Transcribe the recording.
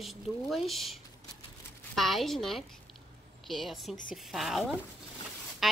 Duas pás, né? Que é assim que se fala.